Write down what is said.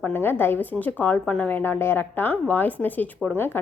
பண்ணுங்கள். தயவு செஞ்சு கால் பண்ண வேண்டாம், டேரெக்டாக வாய்ஸ் மெசேஜ் போடுங்க.